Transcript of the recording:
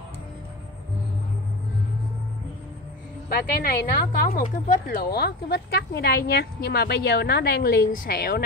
Và cây này nó có một cái vết lũa, cái vết cắt như đây nha. Nhưng mà bây giờ nó đang liền sẹo nè.